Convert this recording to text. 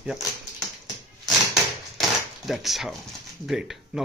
Yeah, that's how. Great. Now.